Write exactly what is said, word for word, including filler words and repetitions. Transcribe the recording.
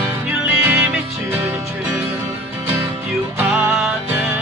You lead me to the truth. You are the